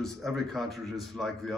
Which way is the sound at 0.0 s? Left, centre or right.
Centre.